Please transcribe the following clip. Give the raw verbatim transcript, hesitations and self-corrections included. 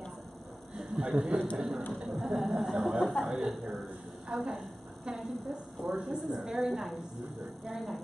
I did, didn't I? No, I, I inherited this. Okay, can I keep this? Of course you can. This is very nice, Use it. very nice.